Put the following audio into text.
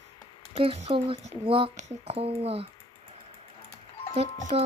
There's so much Bloxy Cola. Let's go.